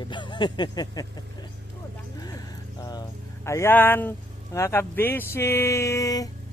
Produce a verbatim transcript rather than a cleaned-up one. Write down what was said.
Uh, ayan, mga kabishi.